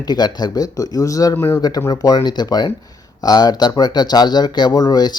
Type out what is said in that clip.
Card থাকবে। তো user manual কার্ডটা আপনারা পরে নিতে পারেন। আর তারপর একটা চার্জার কেবল রয়েছে।